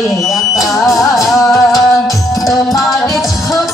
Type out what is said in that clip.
আঁকা তোমার।